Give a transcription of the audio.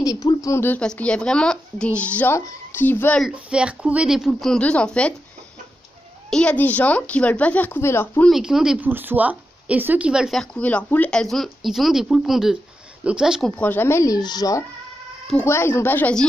Des poules pondeuses, parce qu'il y a vraiment des gens qui veulent faire couver des poules pondeuses en fait. Et il y a des gens qui veulent pas faire couver leurs poules mais qui ont des poules soie. Et ceux qui veulent faire couver leurs poules, ils ont des poules pondeuses. Donc ça, je comprends jamais les gens. Pourquoi ils ont pas choisi.